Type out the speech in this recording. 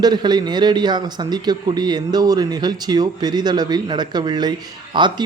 தொண்டர்களை நேரடியாக சந்திக்கக்கூடிய எந்த ஒரு நிகழ்ச்சியோ பெரிதளவில் நடக்கவில்லை.